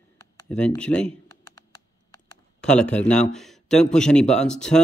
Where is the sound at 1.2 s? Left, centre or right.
Centre.